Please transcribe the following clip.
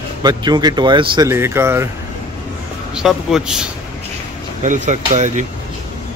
बच्चों के टॉयज से लेकर सब कुछ मिल सकता है जी।